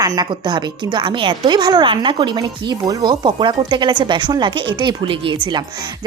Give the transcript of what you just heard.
রান্না করতে হবে। কিন্তু আমি এতই ভালো রান্না করি, মানে কি বলবো, পকোড়া করতে গেলে যে বেসন লাগে এটাই ভুলে গিয়েছিলাম।